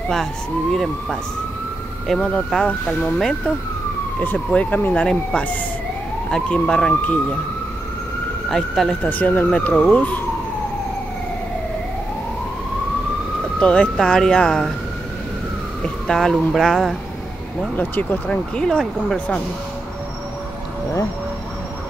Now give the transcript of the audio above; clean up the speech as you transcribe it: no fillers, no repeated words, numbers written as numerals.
Paz, vivir en paz. Hemos notado hasta el momento que se puede caminar en paz aquí en Barranquilla. Ahí está la estación del Metrobús. Toda esta área está alumbrada, ¿ven? Los chicos tranquilos ahí conversando. ¿Ven?